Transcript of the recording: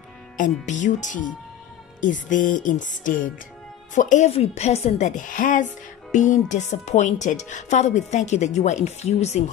and beauty is there instead. For every person that has been disappointed, Father, we thank you that you are infusing